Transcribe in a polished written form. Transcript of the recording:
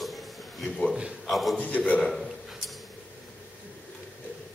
Λοιπόν, από εκεί και πέρα.